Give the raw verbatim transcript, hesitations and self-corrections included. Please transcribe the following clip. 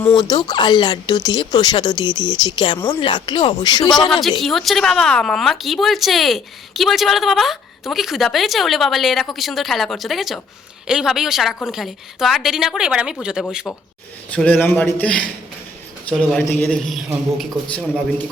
মোদক আর লাড্ডু দিয়ে প্রসাদও দিয়ে দিয়েছি। কেমন লাগলো অবশ্যই জানাবে। বাবা ভাবছে কি হচ্ছে রে বাবা, মাম্মা কি বলছে, কি বলছে বলো তো বাবা, তোমাকে ক্ষুধা পেয়েছে? ওলে বাবা লে, দেখো কি সুন্দর খেলা করছে, দেখেছো? এইভাবেই ও সারাক্ষণ খেলে। তো আর দেরি না করে এবার আমি পুজোতে বসবো। চলে এলাম বাড়িতে। চলো বাড়িতে গিয়ে দেখি আমার বউ কী করছে, মানে বাবিন কী।